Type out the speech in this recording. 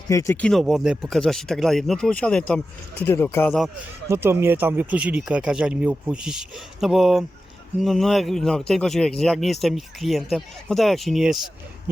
Mieli te kino wodne pokazać i tak dalej. No to usiadłem tam wtedy do kara, no to mnie tam wypuścili, kazali mi opuścić, no bo ten gość, jak nie jestem ich klientem, no tak jak się nie jest.